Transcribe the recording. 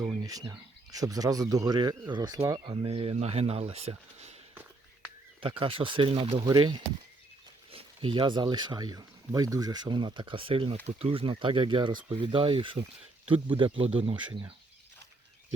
Зовнішня, щоб зразу догори росла, а не нагиналася. Така, що сильна догори, я залишаю. Байдуже, що вона така сильна, потужна, так як я розповідаю, що тут буде плодоношення.